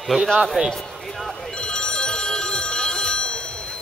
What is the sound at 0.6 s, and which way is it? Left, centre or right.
Speech, centre.